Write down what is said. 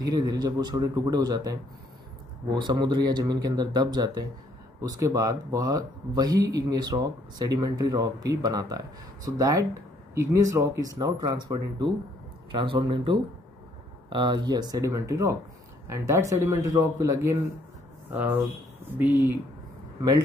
धीरे धीरे जब वो छोटे टुकड़े हो जाते हैं, वो समुद्र या ज़मीन के अंदर दब जाते हैं, उसके बाद वह वही igneous rock sedimentary rock भी बनाता है। So that igneous rock is now transformed into yes, sedimentary rock, and that sedimentary rock will again be melted.